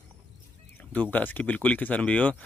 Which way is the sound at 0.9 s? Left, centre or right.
Left.